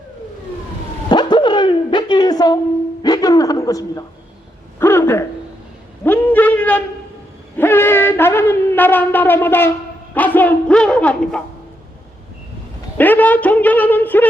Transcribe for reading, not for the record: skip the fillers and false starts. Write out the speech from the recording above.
파트너를 맺기 위해서 외교를 하는 것입니다. 그런데 문재인은 해외에 나가는 나라마다 가서 뭐하러 갑니까? 내가 존경하는 수령.